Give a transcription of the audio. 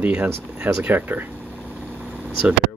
has a character. So there.